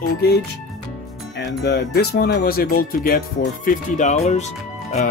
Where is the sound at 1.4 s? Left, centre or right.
Left.